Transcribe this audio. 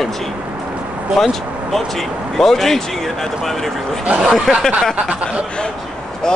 Mochi. Punch? Mochi. Mochi? It's changing it at the moment every week. Mochi.